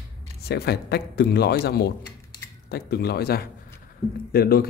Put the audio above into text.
Sẽ phải tách từng lõi ra một, tách từng lõi ra. Đây là đôi.